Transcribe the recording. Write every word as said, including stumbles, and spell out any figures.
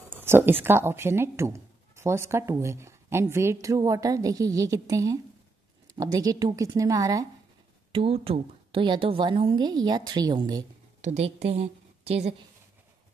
सो, इसका ऑप्शन है to, first का टू है। And wade through water, देखिए ये कितने हैं, अब देखिए टू कितने में आ रहा है, टू टू, तो या तो वन होंगे या थ्री होंगे। तो देखते हैं जैसे।